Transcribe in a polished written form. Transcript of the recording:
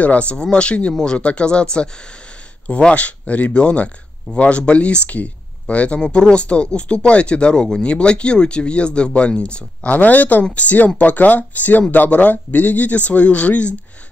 Раз в машине может оказаться ваш ребенок, ваш близкий. Поэтому просто уступайте дорогу, не блокируйте въезды в больницу. А на этом всем пока, всем добра, берегите свою жизнь.